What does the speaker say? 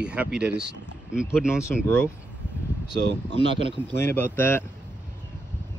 Happy that it's putting on some growth, so I'm not gonna complain about that.